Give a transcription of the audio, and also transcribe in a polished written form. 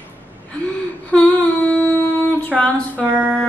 Transfer.